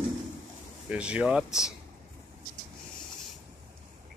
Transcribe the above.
PJ.